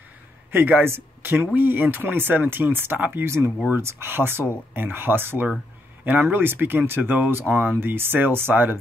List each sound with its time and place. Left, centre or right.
0.5 s speech: right